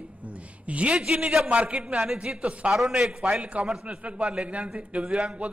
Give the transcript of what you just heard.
ये चीनी जब मार्केट में आनी थी तो सारों ने एक file commerce minister के पास लेके जानी थी, जो वज़ीर।